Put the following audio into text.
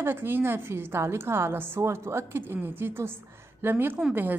كتبت لينا في تعليقها على الصور تؤكد أن تيتوس لم يكن.